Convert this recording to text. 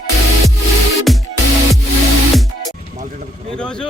ఈరోజు.